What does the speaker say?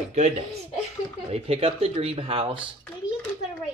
Goodness. Let me pick up the dream house. Maybe you can put it right.